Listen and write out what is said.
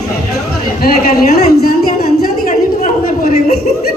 കല്യാണം 5-ാം തീയതിയാണ്, 5-ാം തീയതി കഴിഞ്ഞിട്ട് പറഞ്ഞാൽ പോരെ.